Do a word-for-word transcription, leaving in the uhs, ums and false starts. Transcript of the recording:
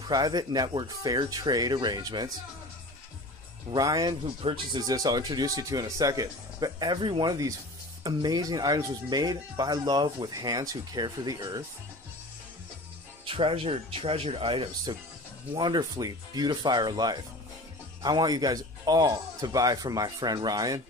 Private network fair trade arrangements. Ryan, who purchases this, I'll introduce you to in a second. But every one of these amazing items was made by love with hands who care for the earth. Treasured, treasured items to wonderfully beautify our life. I want you guys all to buy from my friend Ryan.